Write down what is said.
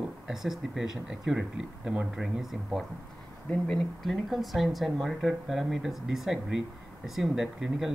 Assess the patient accurately, the monitoring is important. Then when clinical signs and monitored parameters disagree, assume that clinical